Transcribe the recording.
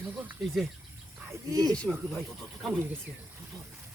এই যে দেশি মাগুর ভাই, কাম হয়ে গেছে।